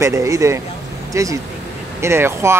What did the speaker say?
别的彼个，这是彼个花。